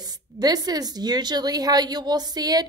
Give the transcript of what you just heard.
This is usually how you will see it.